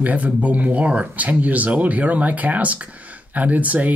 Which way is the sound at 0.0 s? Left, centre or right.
Right.